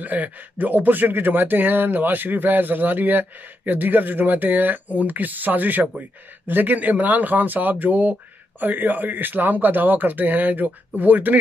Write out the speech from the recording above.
जो अपोजिशन की जमातें हैं, नवाज शरीफ है, जरदारी है या दीगर जो जमातें हैं, उनकी साजिश है कोई। लेकिन इमरान खान साहब जो इस्लाम का दावा करते हैं, जो वो इतनी।